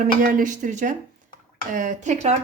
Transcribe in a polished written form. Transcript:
Yerleştireceğim. Tekrar.